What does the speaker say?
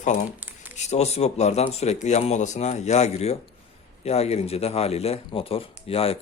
Falan. İşte o siboplardan sürekli yanma odasına yağ giriyor. Yağ girince de haliyle motor yağ yakıyor.